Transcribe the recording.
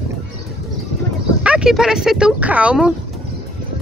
Aqui parece ser tão calmo.